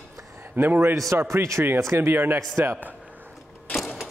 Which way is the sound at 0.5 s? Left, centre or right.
Right.